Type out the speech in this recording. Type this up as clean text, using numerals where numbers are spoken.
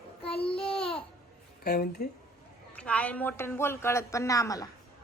काय म्हणते? काय मोठ्यानं बोल, कळत पण नाही आम्हाला.